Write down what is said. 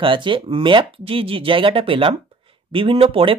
আছে ম্যাপ যে জায়গাটা পেলাম, বিভিন্ন পরে।